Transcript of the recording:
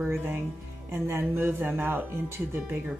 Birthing and then move them out into the bigger